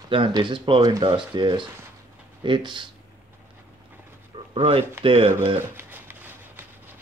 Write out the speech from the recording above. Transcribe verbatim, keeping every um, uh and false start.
And this is blowing dust, yes. It's right there where.